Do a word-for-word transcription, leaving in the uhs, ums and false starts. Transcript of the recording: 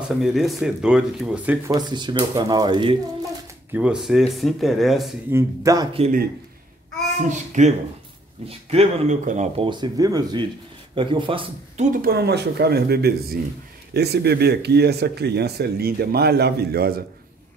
Merecedor de que você que for assistir meu canal aí, que você se interesse em dar aquele... Se inscreva, inscreva no meu canal para você ver meus vídeos. Aqui eu faço tudo para não machucar meus bebezinhos. Esse bebê aqui, essa criança linda, maravilhosa.